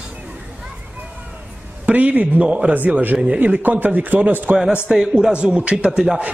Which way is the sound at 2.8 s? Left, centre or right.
Right.